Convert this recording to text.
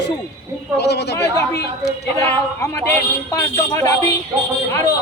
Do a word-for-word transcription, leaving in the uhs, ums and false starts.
দাবি, এটা আমাদের পাঁচ দফা দাবি। আরও।